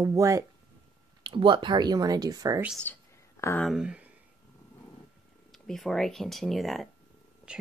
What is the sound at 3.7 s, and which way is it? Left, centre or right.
Speech, centre.